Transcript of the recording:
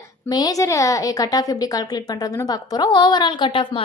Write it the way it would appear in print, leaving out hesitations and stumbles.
Major cut off எப்படி calculate பண்ணுறதுன்னு பார்க்க போகிறோம். Overall cut off.